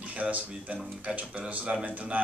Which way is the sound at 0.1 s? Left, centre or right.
Right.